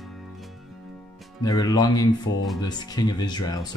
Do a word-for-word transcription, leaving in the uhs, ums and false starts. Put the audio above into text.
They were longing for this king of Israel. So